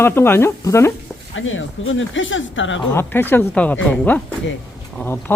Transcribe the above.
갔던 거 아니야? 부산에? 아니에요. 그거는 패션스타라고. 아, 패션스타 갔다 온 거야? 예. 아,